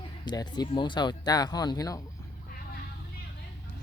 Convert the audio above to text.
แดด10 โมงเช้าจ้าฮ้อนพี่น้อง